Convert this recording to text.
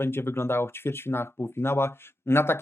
Będzie wyglądało w ćwierćfinałach, półfinałach. Na